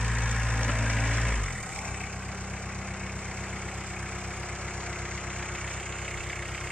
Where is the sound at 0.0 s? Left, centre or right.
Centre.